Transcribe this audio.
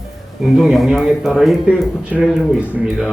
운동 역량에 따라 1대1 코치를 해주고 있습니다.